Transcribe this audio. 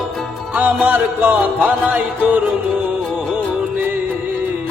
আমার কথা নাই তোর মনে।